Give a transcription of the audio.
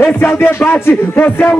Esse é o debate, você é um